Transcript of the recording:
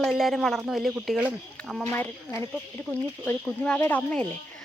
എല്ലാവരും വളർന്ന വലിയ കുട്ടികളും അമ്മമാർ, ഞാനിപ്പോൾ ഒരു കുഞ്ഞുവാവയുടെ അമ്മയല്ലേ.